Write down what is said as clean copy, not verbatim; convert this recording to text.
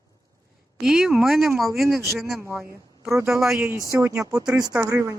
І в мене малини вже немає. Продала я її сьогодні по 300 гривень.